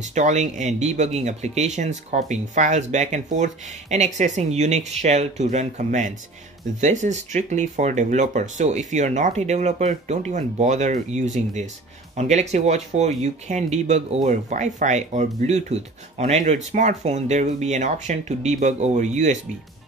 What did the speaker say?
Installing and debugging applications, copying files back and forth, and accessing Unix shell to run commands. This is strictly for developers, so if you're not a developer, don't even bother using this. On Galaxy Watch 4, you can debug over Wi-Fi or Bluetooth. On Android smartphone, there will be an option to debug over USB.